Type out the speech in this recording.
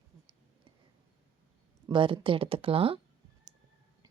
வறுத்து எடுத்துக்கலாம்.